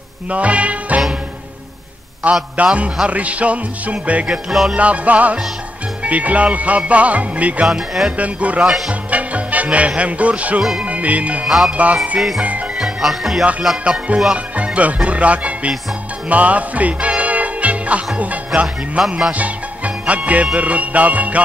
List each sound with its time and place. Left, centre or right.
0.3 s music: right
2.5 s music: right
4.3 s music: centre
4.7 s music: right
7.6 s speech: centre
8.2 s music: right
11.4 s speech: centre
11.7 s music: right
12.7 s music: centre
13.8 s music: right
14.3 s speech: right
16.3 s music: right
18.9 s music: centre
19.3 s music: right